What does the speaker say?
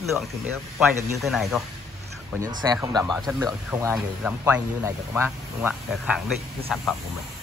Lượng thì mới quay được như thế này thôi. Còn những xe không đảm bảo chất lượng thì không ai dám quay như này cho các bác, đúng không ạ? Để khẳng định cái sản phẩm của mình.